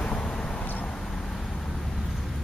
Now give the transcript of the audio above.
(no speech)